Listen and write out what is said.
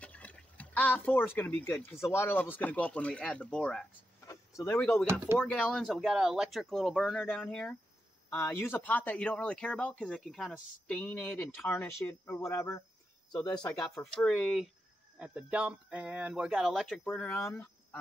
4 is going to be good because the water level is going to go up when we add the borax. So there we go. We got 4 gallons. We got an electric little burner down here. Use a pot that you don't really care about because it can kind of stain it and tarnish it or whatever. So this I got for free at the dump, and we got an electric burner on.